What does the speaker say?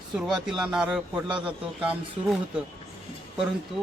सुरुवातीला नारळ फोडला जातो, काम सुरू होतं, परंतु.